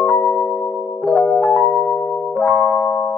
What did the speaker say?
(no speech)